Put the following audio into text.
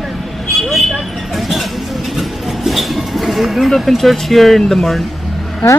They don't open church here in the morning. Huh?